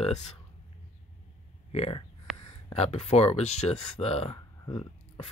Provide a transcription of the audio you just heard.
This here. Before it was just the.